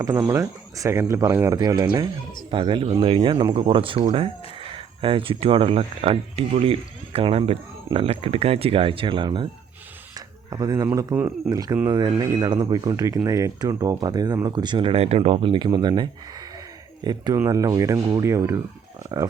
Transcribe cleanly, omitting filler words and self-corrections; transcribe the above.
അപ്പോൾ നമ്മൾ സെക്കൻഡിൽ പറഞ്ഞു നിർത്തിയ പോലെ തന്നെ പകൽ വന്നു കഴിഞ്ഞാൽ നമുക്ക് കുറച്ചുകൂടെ ചുറ്റുപാടുള്ള അടിപൊളി കാണാൻ നല്ല കിടുക്കാച്ചി കാഴ്ചകളാണ്. അപ്പോൾ അത് നമ്മളിപ്പോൾ നിൽക്കുന്നത് തന്നെ ഈ നടന്ന് പോയിക്കൊണ്ടിരിക്കുന്ന ഏറ്റവും ടോപ്പ്, അതായത് നമ്മുടെ കുരിശുമലയുടെ ഏറ്റവും ടോപ്പിൽ നിൽക്കുമ്പോൾ തന്നെ ഏറ്റവും നല്ല ഉയരം കൂടിയ ഒരു